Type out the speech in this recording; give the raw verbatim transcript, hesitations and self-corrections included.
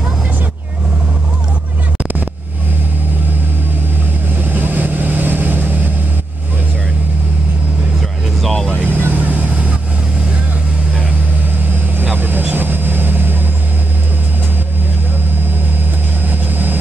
Yeah, sorry. Yeah, sorry. This is all like, yeah, it's not professional.